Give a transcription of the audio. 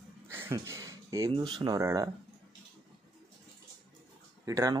ఏం చూస్తున్నావు రాడా? ఇట్రాను.